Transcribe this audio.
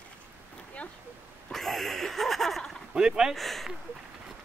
Et un cheveu. Ah ouais. On est prêt?